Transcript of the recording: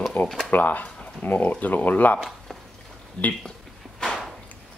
โอปลาโมจะโอลาบ ดิบ